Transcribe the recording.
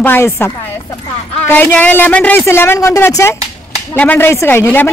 പായസം കഴിഞ്ഞു. അങ്ങനെ lemon rice, lemon കൊണ്ട് വെച്ചേ, ലെമൺ റൈസ് കഴിഞ്ഞു. ലെമൺ.